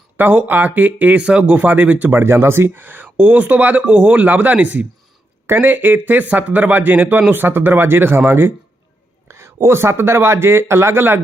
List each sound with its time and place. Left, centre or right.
0.2 s speech: right
2.2 s a man's voice: right